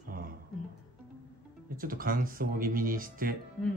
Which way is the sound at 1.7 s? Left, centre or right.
Right.